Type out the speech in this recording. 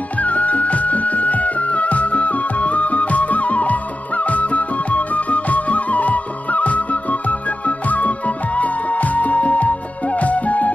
(no speech)